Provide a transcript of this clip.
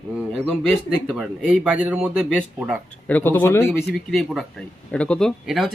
একদম বেস্ট দেখতে পারেন, এই বাজেটের মধ্যে বেস্ট প্রোডাক্ট। এটা কত বলে? থেকে বেশি বিক্রি এই প্রোডাক্টটাই। এটা কত? এটা হচ্ছে।